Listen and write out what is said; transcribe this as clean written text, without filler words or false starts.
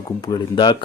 ಗುಂಪುಗಳಿಂದ.